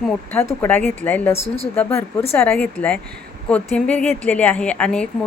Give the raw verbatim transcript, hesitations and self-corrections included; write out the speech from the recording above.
मोठा तुकडा घेतला आहे, लसूणसुद्धा भरपूर सारा घेतला आहे, कोथिंबीर घेतलेली आहे आणि एक.